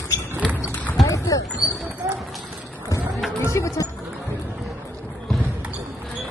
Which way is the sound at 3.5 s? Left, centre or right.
Left.